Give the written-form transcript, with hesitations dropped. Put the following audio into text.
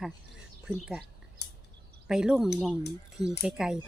ค่ะ เพิ่นกะไปลงหม่องที่ไกลๆ